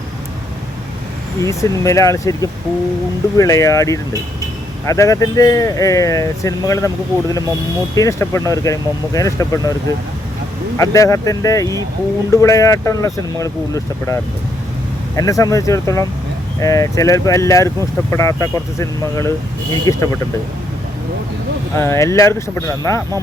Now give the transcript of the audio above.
ഈ സിനിമയിലെ ആൾ ശരിക്കും പൂണ്ട് വിളയാടിയിട്ടുണ്ട്. അദ്ദേഹത്തിന്റെ സിനിമകൾ നമുക്ക് കൂടുതലും മമ്മൂട്ടീനെ ഇഷ്ടപ്പെടുന്നവർക്ക് അല്ലെങ്കിൽ മമ്മൂക്കേനെ ഇഷ്ടപ്പെടുന്നവർക്ക് അദ്ദേഹത്തിന്റെ ഈ പൂണ്ട് വിളയാട്ടമുള്ള സിനിമകൾ കൂടുതൽ ഇഷ്ടപ്പെടാറുണ്ട്. എന്നെ സംബന്ധിച്ചിടത്തോളം ചിലപ്പോൾ എല്ലാവർക്കും ഇഷ്ടപ്പെടാത്ത കുറച്ച് സിനിമകൾ എനിക്കിഷ്ടപ്പെട്ടിട്ടുണ്ട്. എല്ലാവർക്കും ഇഷ്ടപ്പെട്ടിട്ടുണ്ട്. എന്നാൽ.